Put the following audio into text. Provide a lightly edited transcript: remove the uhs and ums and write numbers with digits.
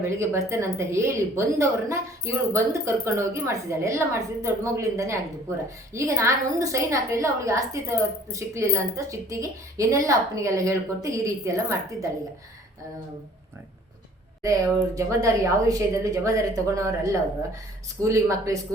ಬೆಳಿಗ್ಗೆ ಬರ್ತೇನಂತ ಹೇಳಿ ಬಂದವ್ರನ್ನ ಇವಳು ಬಂದು ಕರ್ಕೊಂಡು ಹೋಗಿ ಮಾಡಿಸಿದ್ದಾಳೆ. ಎಲ್ಲ ಮಾಡಿಸಿದ್ದು ದೊಡ್ಡ ಮಗಳಿಂದನೇ ಆಗಿದ್ದು ಪೂರ. ಈಗ ನಾನೊಂದು ಸೈನ್ ಹಾಕಲಿಲ್ಲ, ಅವಳಿಗೆ ಆಸ್ತಿ ಸಿಕ್ಕಲಿಲ್ಲ ಅಂತ ಸಿಟ್ಟಿಗೆ ಏನೆಲ್ಲ ಅಪ್ಪನಿಗೆಲ್ಲ ಹೇಳ್ಕೊಟ್ಟು ಈ ರೀತಿ ಎಲ್ಲ ಮಾಡ್ತಿದ್ದಾಳೆ ಈಗ. ಅದೇ ಅವ್ರ ಜವಾಬ್ದಾರಿ ಯಾವ ವಿಷಯದಲ್ಲೂ ಜವಾಬ್ದಾರಿ ತಗೊಳೋರಲ್ಲ ಅವರು. ಸ್ಕೂಲಿಗೆ ಮಕ್ಕಳಿಗೆ.